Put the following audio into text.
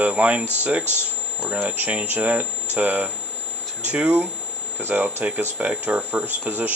Line 6, we're going to change that to 2, because that'll take us back to our first position.